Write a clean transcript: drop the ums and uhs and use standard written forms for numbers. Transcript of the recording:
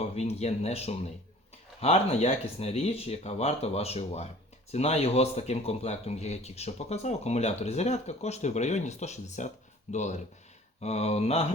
Він є не шумний. Гарна, якісна річ, яка варта вашої уваги. Ціна його з таким комплектом, як я тільки що показав, акумулятор і зарядка, коштує в районі 160 доларів. На